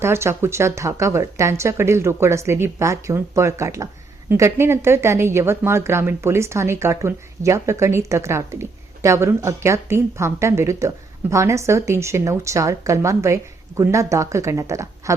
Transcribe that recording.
चाकूच्या धाकावर त्यांच्याकडील रोकड असलेली बॅग घेऊन पळ काढला. घटनेनंतर त्याने यवतमाळ ग्रामीण पोलीस ठाणे गाठून या प्रकरणी तक्रार दिली. त्यावरून अज्ञात तीन भामट्यांविरुद्ध भाण्यासह 309(4) कलमान्वये गुन्हा दाखल करण्यात आला. हा.